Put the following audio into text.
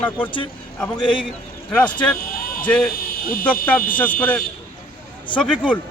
করছি এবং এই ট্রাস্টের যে উদ্যোক্তা বিশেষ করে শফিকুল।